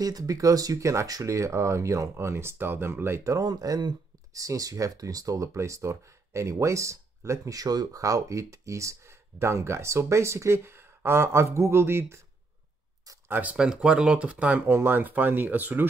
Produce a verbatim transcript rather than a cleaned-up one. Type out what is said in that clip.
It because you can actually um, you know, uninstall them later on, and since you have to install the Play Store anyways, let me show you how it is done, guys. So basically, uh, I've googled it, I've spent quite a lot of time online finding a solution.